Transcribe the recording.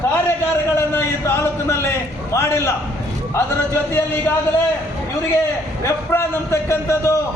ಕಾರ್ಯಾಗಾರಗಳನ್ನು ಈ ತಾಲೂಕಿನಲ್ಲಿ ಮಾಡಿಲ್ಲ. ಅದರ ಜೊತೆಯಲ್ಲಿ ಈಗಾಗಲೇ ಇವರಿಗೆ ವೆಪ್ರಾ ನಂಬತಕ್ಕಂಥದ್ದು.